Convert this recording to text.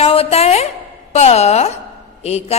होता है? प, ए का।